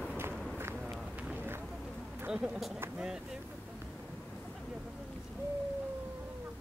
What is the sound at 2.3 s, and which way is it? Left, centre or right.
Speech, centre.